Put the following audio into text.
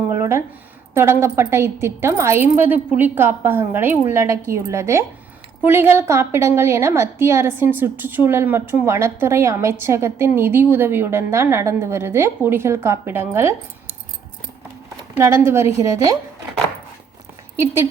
தொடங்கப்பட்ட இத்திட்டம் 50 புலி காப்பகங்களை உள்ளடக்கியுள்ளது. புலிகள் காப்பிடங்கள் என மத்திய அரசின் சுற்றுச்சூழல் மற்றும் வனத்துறை அமைச்சகத்தின் நிதி உதவியுடன் தான் நடந்து வருது. புலிகள் காப்பிடங்கள் நடந்து வருகிறது. இத்திட்டம்.